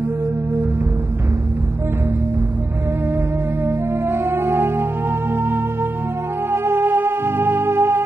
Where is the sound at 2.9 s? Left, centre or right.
Right.